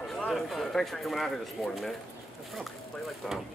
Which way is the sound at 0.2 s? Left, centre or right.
Centre.